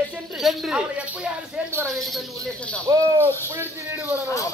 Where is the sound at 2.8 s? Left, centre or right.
Right.